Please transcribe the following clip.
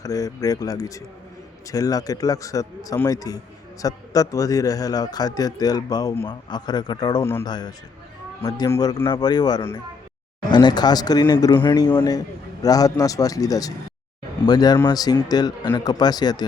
આખરે બ્રેક લાગી છે. છેલ્લા કેટલાક સમયથી સતત વધી રહેલા ખાદ્ય તેલ ભાવમાં આખરે ઘટાડો નોંધાયો છે. મધ્યમ વર્ગના પરિવારોને અને ખાસ કરીને ગૃહિણીઓને રાહતના શ્વાસ લીધા છે. બજારમાં સિંગતેલ અને કપાસિયા તેલ.